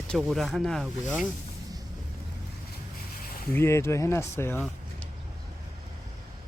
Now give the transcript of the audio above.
쪽으로 하나 하고요. 위에도 해놨어요.